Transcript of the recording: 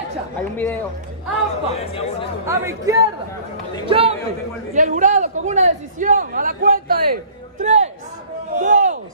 Hay un video. Ampa, a mi izquierda, Chopi y el jurado con una decisión a la cuenta de 3, 2.